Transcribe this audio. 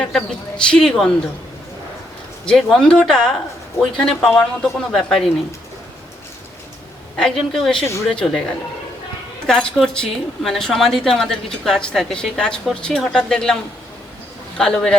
একটা বিচ্ছিরি গন্ধ, যে গন্ধটা ওইখানে পাওয়ার মতো কোনো ব্যাপারই নেই। একজন কেউ এসে ঘুরে চলে গেল। কাজ করছি, মানে সমাধিতে আমাদের কিছু কাজ থাকে, সেই কাজ করছি, হঠাৎ দেখলাম কালো বেড়াল।